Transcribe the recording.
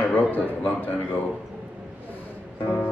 I wrote a long time ago.